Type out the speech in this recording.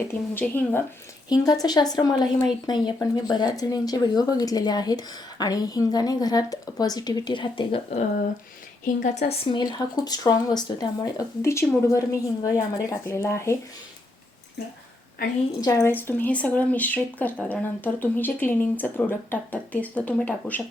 ती म्हणजे हिंग. हिंगाचं शास्त्र मलाही माहीत नाही आहे, पण मी बऱ्याच जणींचे व्हिडिओ बघितलेले आहेत आणि हिंगाने घरात पॉझिटिव्हिटी राहते. हिंगाचा स्मेल हा खूप स्ट्रॉंग असतो, त्यामुळे अगदी चिमूटभर मी हिंग यामध्ये टाकलेला आहे. आणि ज्यावेळेस तुम्ही हे सगळं मिश्रित करता, त्यानंतर तुम्ही जे क्लिनिंगचं प्रोडक्ट टाकतात ते सुद्धा तुम्ही टाकू शकता.